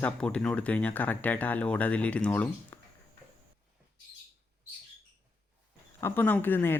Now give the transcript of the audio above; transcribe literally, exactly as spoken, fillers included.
സപ്പോർട്ടിന് കൊടുത്തു കഴിഞ്ഞാൽ കറക്റ്റായിട്ട് ആ ലോഡ് അതിലിരുന്നോളും. അപ്പോൾ നമുക്കിത് നേരെ.